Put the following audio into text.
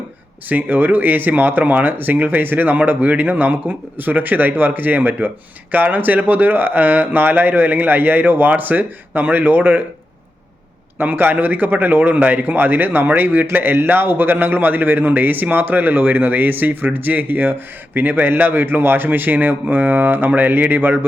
ഒരു AC മാത്രമാണ് single ഫേസിൽ നമ്മുടെ വീടിനും നമുക്കും സുരക്ഷിതമായിട്ട് വർക്ക് ചെയ്യാൻ പറ്റുക. കാരണം ചിലപ്പോൾ ഇതൊരു 4000 അല്ലെങ്കിൽ 5000 വാട്ട്സ് നമ്മൾ ലോഡ്, നമുക്ക് അനുവദിക്കപ്പെട്ട ലോഡ് ഉണ്ടായിരിക്കും. അതിൽ നമ്മുടെ ഈ വീട്ടിലെ എല്ലാ ഉപകരണങ്ങളും അതിൽ വരുന്നുണ്ട്. AC മാത്രമല്ലല്ലോ വരുന്നത്. AC, fridge, പിന്നെ ഇപ്പോൾ എല്ലാ വീട്ടിലും വാഷിംഗ് മെഷീന്, നമ്മുടെ LED bulb.